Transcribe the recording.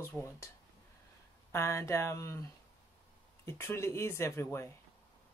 Buzzword, and it truly is everywhere.